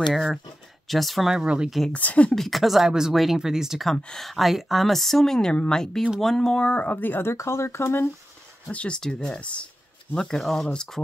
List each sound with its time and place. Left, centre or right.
0.1 s speech: centre
1.4 s speech: centre
1.9 s speech: left
2.3 s speech: centre
3.9 s speech: centre; by 7.3 s left
7.3 s speech: left
8.6 s speech: left
10.1 s speech: centre